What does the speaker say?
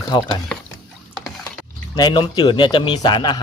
เข้ากัน ในนมจืดเนี่ยจะมีสารอาหาร